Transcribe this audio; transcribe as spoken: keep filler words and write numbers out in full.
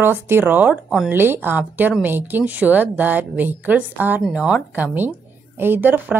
Cross the road only after making sure that vehicles are not coming either from.